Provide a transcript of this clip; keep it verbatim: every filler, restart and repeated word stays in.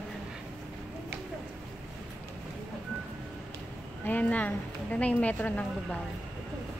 Ayan na. Ito na yung metro ng Dubai.